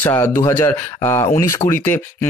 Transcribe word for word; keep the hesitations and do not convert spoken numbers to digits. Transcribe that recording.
দু হাজার উনিশ কুড়িতে।